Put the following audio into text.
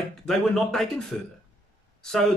They were not taken further. So